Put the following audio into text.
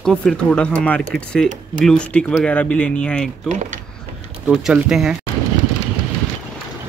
को फिर थोड़ा सा मार्केट से ग्लू स्टिक वगैरह भी लेनी है एक तो चलते हैं।